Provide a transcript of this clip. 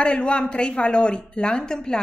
Reluam trei valori la întâmplare.